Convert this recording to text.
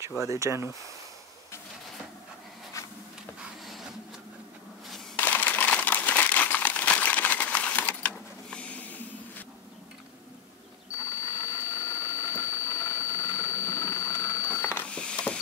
Ceva de genul.